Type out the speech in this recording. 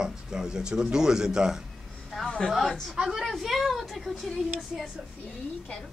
Tá, já tirou duas, hein, tá? Tá ótimo. Agora vê a outra que eu tirei de você, a Sofia. Ih, quero.